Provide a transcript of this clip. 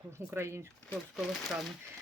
українську з колосками.